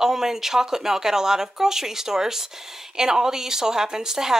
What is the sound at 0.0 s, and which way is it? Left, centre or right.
A woman's voice, centre.